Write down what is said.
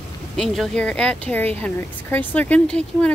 Angel here at Terry Henricks Chrysler, going to take you on a